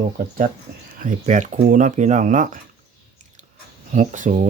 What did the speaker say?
ก็จัดให้ 8 คู่เนาะพี่น้องเนาะ 60